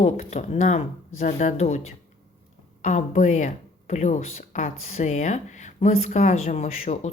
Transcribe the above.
Тобто нам зададуть АБ плюс АС. Ми скажемо, що у